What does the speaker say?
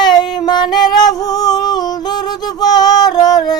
ইমানের ফুল, দুরুদ পড়।